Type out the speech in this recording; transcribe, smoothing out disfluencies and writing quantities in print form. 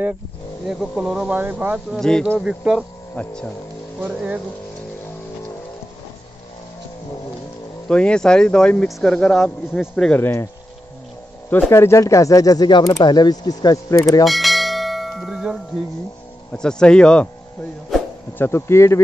एक क्लोरोपायरीफॉस और एक विक्टर। अच्छा। और एक, तो ये सारी दवाई मिक्स कर कर आप इसमें स्प्रे कर रहे हैं, तो इसका रिजल्ट कैसा है? जैसे कि आपने पहले भी इसका स्प्रे करा, रिजल्ट ठीक ही। अच्छा, सही हो। सही है। अच्छा, तो कीट।